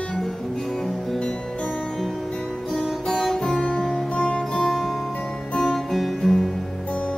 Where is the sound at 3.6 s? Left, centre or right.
Left.